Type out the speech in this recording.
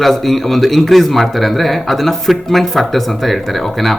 ಒಂದು ಇನ್ಕ್ರೀಸ್ ಮಾಡ್ತಾರೆ ಅಂದ್ರೆ ಅದನ್ನ ಫಿಟ್ಮೆಂಟ್ ಫ್ಯಾಕ್ಟರ್ಸ್ ಅಂತ ಹೇಳ್ತಾರೆ, ಓಕೆನಾ?